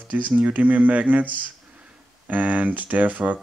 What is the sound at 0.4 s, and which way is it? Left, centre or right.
Speech, right.